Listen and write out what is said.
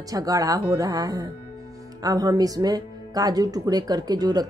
अच्छा गाढ़ा हो रहा है। अब हम इसमें काजू टुकड़े करके जो रख।